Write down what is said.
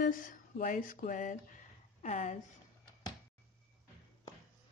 Y square as.